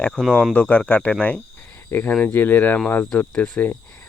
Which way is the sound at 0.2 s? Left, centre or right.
Centre.